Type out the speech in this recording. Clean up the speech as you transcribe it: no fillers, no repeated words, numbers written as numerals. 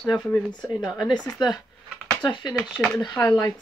I don't know if I'm even saying that. And this is the Definition and Highlight.